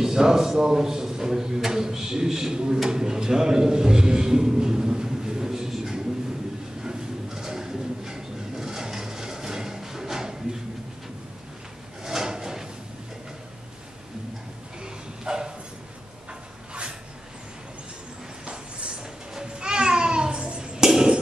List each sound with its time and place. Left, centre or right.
0.0 s a man's voice: centre
6.8 s pigeon: centre
12.0 s drawer open or close: centre
15.2 s bow-wow: right
19.3 s babbling: right
20.8 s a sound: centre